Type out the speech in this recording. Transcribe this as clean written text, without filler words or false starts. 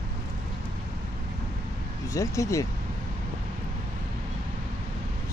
Güzel kedi.